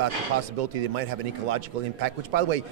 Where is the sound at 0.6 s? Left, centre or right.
Right.